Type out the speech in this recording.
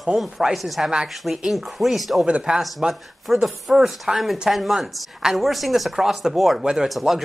Home prices have actually increased over the past month for the first time in 10 months. And we're seeing this across the board, whether it's a luxury